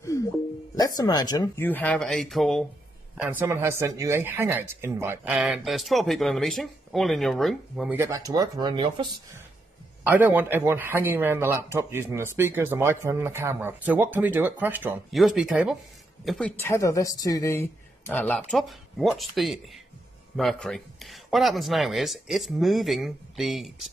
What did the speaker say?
Let's imagine you have a call and someone has sent you a Hangout invite, and there's 12 people in the meeting, all in your room. When we get back to work, we're in the office. I don't want everyone hanging around the laptop using the speakers, the microphone, and the camera. So what can we do at Crestron? USB cable. If we tether this to the laptop, watch the Mercury. What happens now is it's moving the